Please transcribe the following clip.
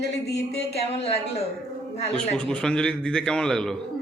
দিতে কেমন লাগলো? ভালো লাগলো। পুষ্পাঞ্জলি দিতে কেমন লাগলো?